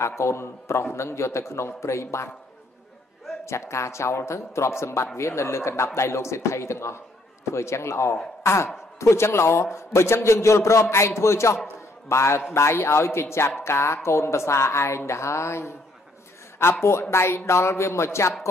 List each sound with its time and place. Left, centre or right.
0.2 s a man's voice: left
3.4 s a man's voice: left